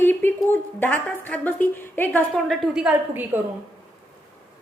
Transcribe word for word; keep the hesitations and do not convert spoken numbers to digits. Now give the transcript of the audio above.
ही पिकू दहा तास खात बसती, एक घास तोंडात ठेवती गालफुगी करून.